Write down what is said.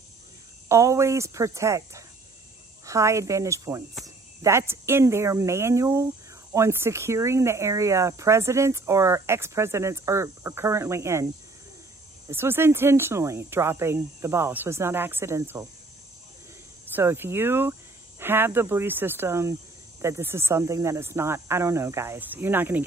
Always protect high advantage points. That's in their manual on securing the area presidents or ex-presidents are currently in. This was intentionally dropping the ball. This was not accidental. So if you have the belief system that this is something that it's not, I don't know, guys, you're not going to get